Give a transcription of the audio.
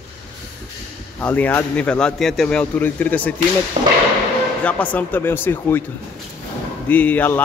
Alinhado, nivelado, tem até uma altura de 30 centímetros. Já passamos também o circuito de